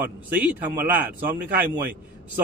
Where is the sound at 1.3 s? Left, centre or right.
Right.